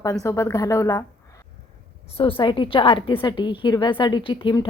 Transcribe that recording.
बाप्पांसोबत घालवला. सोसायटीच्या आरतीसाठी हिरव्या साडीची थीम.